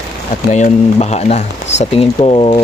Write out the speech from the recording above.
At ngayon baha na. Sa tingin ko,